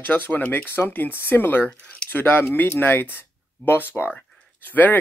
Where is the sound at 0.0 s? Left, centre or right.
Left.